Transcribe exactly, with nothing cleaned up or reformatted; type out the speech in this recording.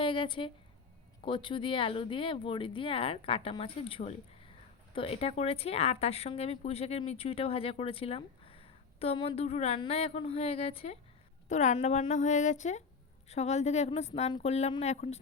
হয়ে গেছে কচু দিয়ে, আলু দিয়ে, বড়ি দিয়ে আর কাটা মাছের ঝোল। তো এটা করেছি, আর তার সঙ্গে আমি পুঁই শাকের মিচুরিটা ভাজা করেছিলাম। তো আমার দুটো রান্নাই এখন হয়ে গেছে। তো রান্না বান্না হয়ে গেছে। সকাল থেকে এখনও স্নান করলাম না, এখন।